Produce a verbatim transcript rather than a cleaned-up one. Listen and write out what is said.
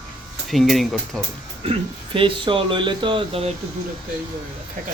Fingering করতে হবে। Face সহ লইলে তো দাদা একটু দূরে ইয়ে হয়ে যায়, ফেঁকা।